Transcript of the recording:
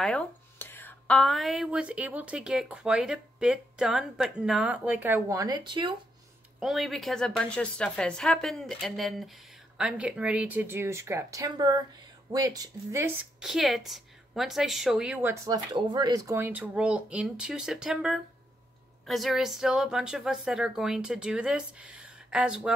I was able to get quite a bit done, but not like I wanted to, only because a bunch of stuff has happened, and then I'm getting ready to do Scraptember, which this kit, once I show you what's left over, is going to roll into September, as there is still a bunch of us that are going to do this, as well.